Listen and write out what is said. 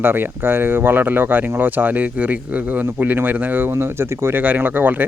അറിയാം. വളമിടലോ കാര്യങ്ങളോ ചാല് കീറി ഒന്ന് പുല്ലിന് മരുന്ന് ഒന്ന് ചെത്തിക്കോരുക കാര്യങ്ങളൊക്കെ വളരെ.